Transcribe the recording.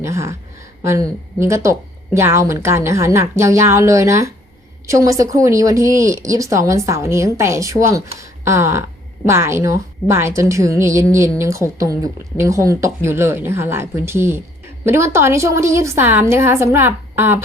นะคะ มันนี่ก็ตกยาวเหมือนกันนะคะ หนักยาวๆเลยนะ ช่วงเมื่อสักครู่นี้วันที่ 22 วันเสาร์นี้ตั้งแต่ช่วง บ่ายเนาะบ่ายจนถึงเนี่ยเย็นๆยังคงตกอยู่เลยนะคะ หลายพื้นที่ มาดูกันต่อในช่วงวันที่ 23 นะคะสำหรับ